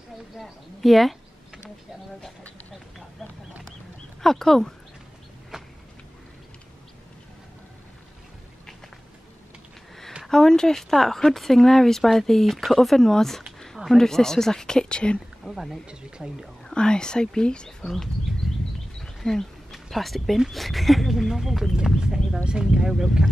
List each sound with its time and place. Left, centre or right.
0.4 s speech: centre
4.2 s speech: centre
5.5 s a sound: centre
10.2 s speech: centre
15.4 s speech: centre
16.6 s speech: centre
19.2 s a sound: centre
20.3 s speech: centre
21.1 s speech: centre
21.7 s speech: centre